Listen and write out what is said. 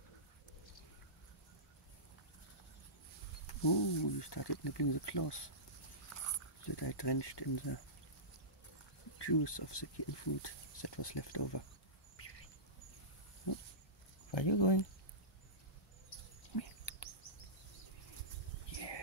Ooh, you started nibbling the cloth that I drenched in the juice of the kitten food that was left over. Oh, where are you going? Come here. Yeah.